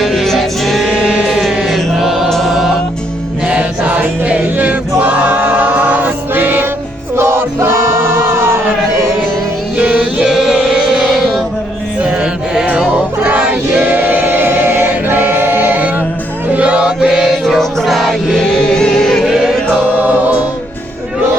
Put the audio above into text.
Не дайте їм впасти, стоптати її, сини України, любіть Україну.